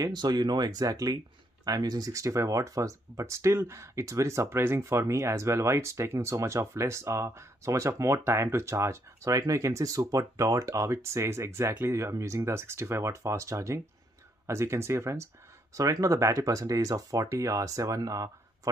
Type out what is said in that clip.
So you know exactly I'm using 65 watt first, but still it's very surprising for me as well why it's taking so much of less, so much of more time to charge. So right now you can see SuperDart, which says exactly I'm using the 65 watt fast charging, as you can see, friends. So right now the battery percentage is of 47.